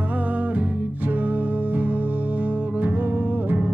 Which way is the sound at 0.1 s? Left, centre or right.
Right.